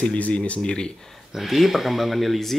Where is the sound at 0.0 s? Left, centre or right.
Left.